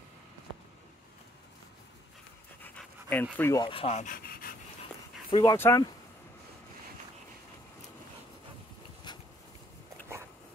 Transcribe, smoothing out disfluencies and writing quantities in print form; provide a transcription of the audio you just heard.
And free walk time. Free walk time.